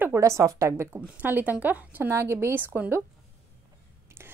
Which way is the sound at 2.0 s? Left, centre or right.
Right.